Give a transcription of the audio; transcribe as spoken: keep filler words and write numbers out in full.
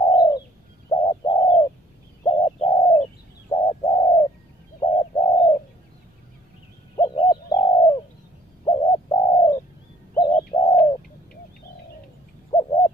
(no speech)